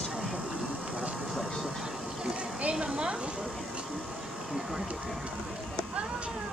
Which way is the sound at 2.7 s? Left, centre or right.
Right.